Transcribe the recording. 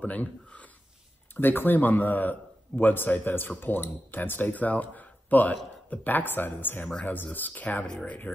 Opening. They claim on the website that it's for pulling tent stakes out, but the backside of this hammer has this cavity right here.